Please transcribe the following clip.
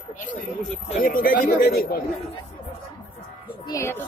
Не, погоди, погоди. Не, я тут.